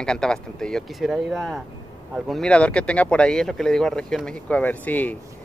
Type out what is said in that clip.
Encanta bastante. Yo quisiera ir a algún mirador que tenga por ahí, es lo que le digo a Regio en México, a ver si